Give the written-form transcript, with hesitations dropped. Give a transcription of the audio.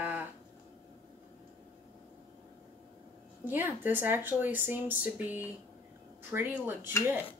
Yeah, this actually seems to be pretty legit.